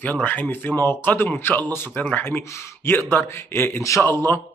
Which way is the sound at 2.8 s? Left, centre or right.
Left.